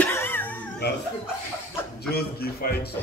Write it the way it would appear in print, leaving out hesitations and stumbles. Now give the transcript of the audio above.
Just give fight.